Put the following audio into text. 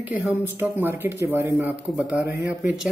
कि हम stock market के बारे में आपको बता रहे हैं। अपने।